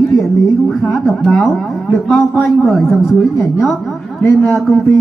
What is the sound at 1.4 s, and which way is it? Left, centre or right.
Speech, left.